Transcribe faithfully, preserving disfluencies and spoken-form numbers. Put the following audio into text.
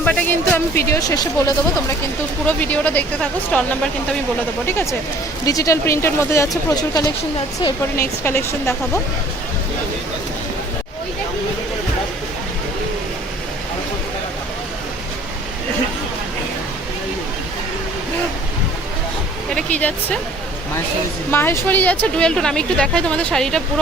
নাম্বারটা কিন্তু আমি ভিডিও শেষে বলে দেবো, তোমরা কিন্তু পুরো ভিডিওটা দেখতে থাকো। স্টল নাম্বার কিন্তু আমি বলে দেবো, ঠিক আছে? ডিজিটাল প্রিন্টের মধ্যে যাচ্ছে, প্রচুর কালেকশন যাচ্ছে। এরপরে নেক্সট কালেকশন দেখাবো। এটা কি যাচ্ছে? মাহেশ্বরী যাচ্ছে, ডুয়েল টোন। আমি একটু দেখাই তোমাদের শাড়িটা পুরো।